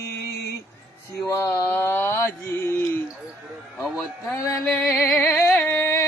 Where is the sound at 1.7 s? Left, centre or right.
Left.